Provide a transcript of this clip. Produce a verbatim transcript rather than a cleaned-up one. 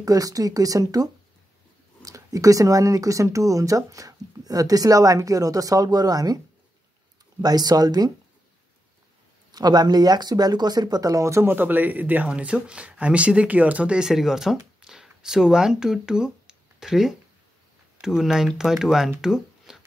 Equals to equation two equation one and equation two हुन्छ। त्यसैले अब हामी के गरौँ त? सल्भ गरौँ हामी बाई सल्भिङ। अब हामीले एक्सको भ्यालु कसरी पत्ता लगाउँछौँ, म तपाईँलाई देखाउने छु। हामी सिधै के गर्छौँ त? यसरी गर्छौँ। So one two two three two nine point one two।